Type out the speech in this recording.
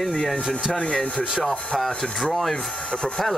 In the engine, turning it into shaft power to drive a propeller.